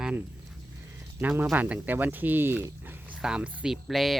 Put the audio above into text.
น นางเมือบ้านตั้งแต่วันที่ 30 แล้